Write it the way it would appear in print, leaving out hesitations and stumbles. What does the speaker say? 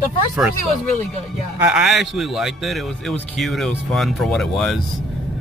The first movie was really good, yeah. I actually liked it. It was cute. It was fun for what it was.